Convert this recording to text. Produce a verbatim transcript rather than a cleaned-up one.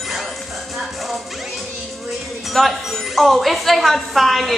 Character that are really, really Like, oh, if they had Fang.